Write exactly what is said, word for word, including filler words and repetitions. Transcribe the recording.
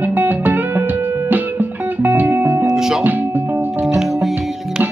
Le chant.